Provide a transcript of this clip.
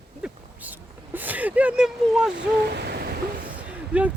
Я не можу. Як